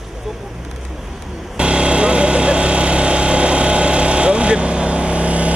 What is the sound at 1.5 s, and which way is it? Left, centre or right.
Vehicle, right.